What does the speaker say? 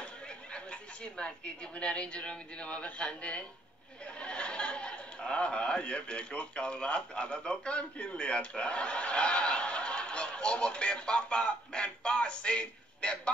واسه چی مرد که دیوونه رو اینجا رو می‌دونه ما بخنده؟ آها، یه बेवकूफ कल रात आधा दुकान किन लिया था। Over papa, man, pa said.